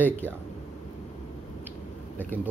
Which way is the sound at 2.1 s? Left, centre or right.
Centre.